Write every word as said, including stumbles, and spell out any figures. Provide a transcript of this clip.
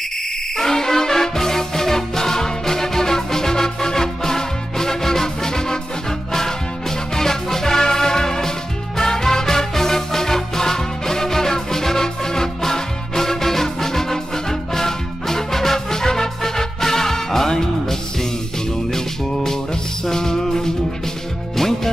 Ainda sinto no meu coração muita.